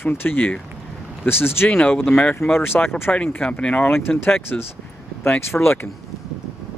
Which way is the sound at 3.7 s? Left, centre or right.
Left.